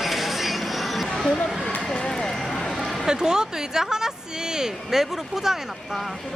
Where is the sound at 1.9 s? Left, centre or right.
Centre.